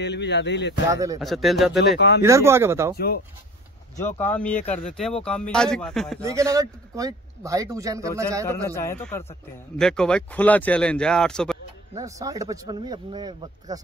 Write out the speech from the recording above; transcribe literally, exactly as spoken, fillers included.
तेल भी ज्यादा ही लेता है। ज्यादा लेता। अच्छा, तेल ज्यादा ले। इधर को आके बताओ। जो जो काम ये कर देते हैं वो काम भी आज लेकिन अगर कोई भाई टू चैन करना चाहे तो करना चाहे तो कर सकते हैं। देखो भाई, खुला चैलेंज है आठ सौ ना साठ पचपन भी अपने वक्त का।